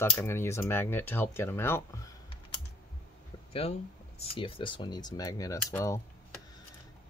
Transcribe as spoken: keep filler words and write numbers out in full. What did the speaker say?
I'm going to use a magnet to help get them out. Here we go. Let's see if this one needs a magnet as well.